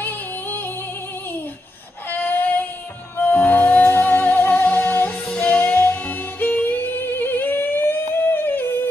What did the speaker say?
A Mercedes.